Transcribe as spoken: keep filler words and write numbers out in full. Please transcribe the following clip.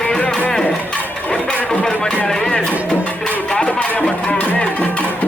இரவு ஒன்பது முப்பது மணி அளவில் ஸ்ரீ பாதமாரியம்மன் கோவிலில்.